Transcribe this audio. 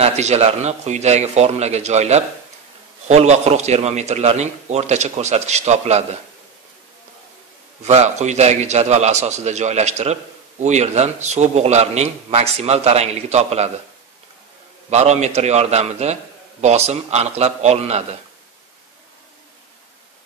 Natijalarni quyidagi formulaga joylab, ho'l va quruq termometrlarning o'rtacha ko'rsatkichi topiladi va quyidagi jadval asosida joylashtirib, u yerdan suv bug'larining maksimal tarangligi topiladi. Barometr yordamida bosim aniqlab olinadi.